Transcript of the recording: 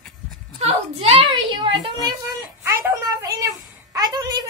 How dare you? I don't even.